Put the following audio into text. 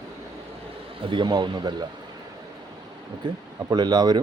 അധികമാവുന്നതല്ല. Okay, അപ്പോൾ എല്ലാവരും.